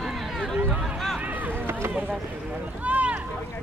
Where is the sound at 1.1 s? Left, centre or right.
Right.